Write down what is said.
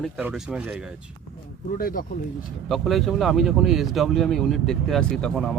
13 decimal জায়গা আছে। পুরোটাই দখল হয়ে গেছে। দখল হয়েছে বলে আমি যখন এই SWM unit দেখতে আসি তখন আমার।